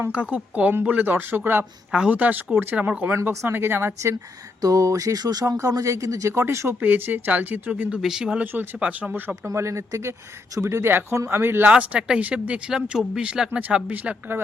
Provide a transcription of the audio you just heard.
সংখ্যা খুব কম বলে দর্শকরা হাহুতাশ করছেন, আমার কমেন্ট বক্সে অনেকে জানাচ্ছেন। তো সেই শো সংখ্যা অনুযায়ী কিন্তু যে কটি শো পেয়েছে চালচিত্র কিন্তু বেশি ভালো চলছে 5 নম্বর স্বপ্নময় লেনের থেকে। ছবিটি যদি এখন আমি লাস্ট একটা হিসেব দেখছিলাম 24 লাখ না 26 লাখ টাকার।